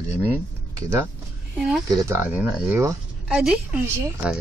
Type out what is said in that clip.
اليمين كده. هنا. كده، تعال هنا، أيوه. ادي امشي.